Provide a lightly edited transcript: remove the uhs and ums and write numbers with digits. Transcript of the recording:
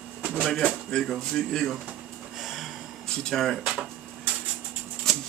Go like that. There you go. There you go. She tired.